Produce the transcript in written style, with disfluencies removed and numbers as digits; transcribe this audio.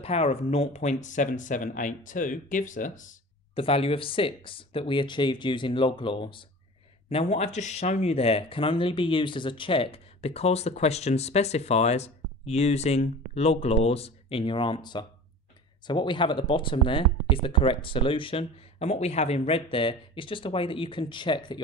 Power of 0.7782 gives us the value of 6 that we achieved using log laws. Now what I've just shown you there can only be used as a check because the question specifies using log laws in your answer. So what we have at the bottom there is the correct solution, and what we have in red there is just a way that you can check that